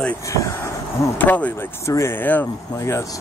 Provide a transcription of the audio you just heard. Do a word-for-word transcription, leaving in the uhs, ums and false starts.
Like, oh, probably like three A M, I guess.